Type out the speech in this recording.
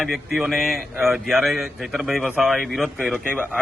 વ્યક્તિઓને જ્યારે ચૈતરભાઈ વસાવાએ વિરોધ કર્યો કે આ